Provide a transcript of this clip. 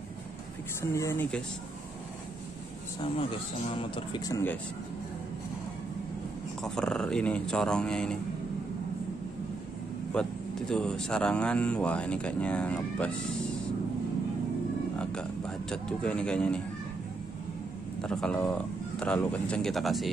Vixion ya ini guys, sama guys sama motor Vixion guys. Cover ini corongnya ini buat itu sarangan. Wah, ini kayaknya ngebas agak bacot juga ini kayaknya nih. Ntar kalau terlalu kenceng kita kasih.